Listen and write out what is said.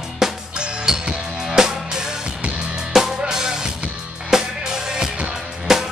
(no speech)